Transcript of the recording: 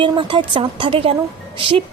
মাথায় চাঁদ থাকে কেন? শিব।